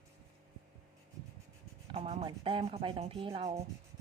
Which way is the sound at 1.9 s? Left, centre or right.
Right.